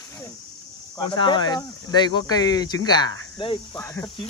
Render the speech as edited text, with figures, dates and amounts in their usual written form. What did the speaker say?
Không sao rồi, đây có cây trứng gà. Đây quả sắp chín.